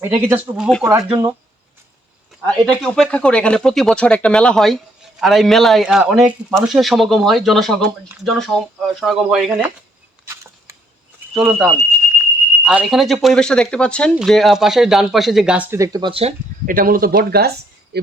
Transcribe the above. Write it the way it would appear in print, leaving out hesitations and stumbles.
এটাকে জাস্ট উপভোগ করার জন্য। আর এটাকে উপেক্ষা করে এখানে প্রতি বছর একটা মেলা হয়, আর এই মেলায় অনেক মানুষের সমাগম হয়, জনসমাগম হয় এখানে। চলুন তাহলে। আর এখানে যে পরিবেশটা দেখতে পাচ্ছেন, যে পাশে ডান পাশে যে গাছটি দেখতে পাচ্ছেন, এটা মূলত বট গাছ।